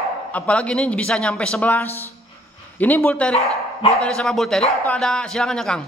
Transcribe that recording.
Apalagi ini bisa nyampe 11. Ini bull terrier sama bull terrier atau ada silangannya, Kang?